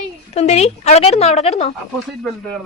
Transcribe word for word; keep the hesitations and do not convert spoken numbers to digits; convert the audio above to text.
സുന്ദരി, അവിടെ കിടന്നോ, അവിടെ കിടന്നോ. അപ്പൊ സീറ്റ് ബെൽറ്റ്.